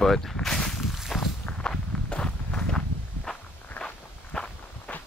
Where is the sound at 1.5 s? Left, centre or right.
Centre.